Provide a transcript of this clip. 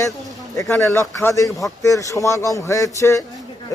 এখানে লক্ষাধিক ভক্তের সমাগম হয়েছে।